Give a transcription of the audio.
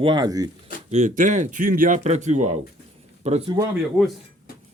Увазі те, чим я працював. Працював я ось.